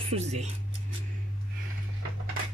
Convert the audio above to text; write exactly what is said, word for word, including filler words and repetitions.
بصوا إزاي.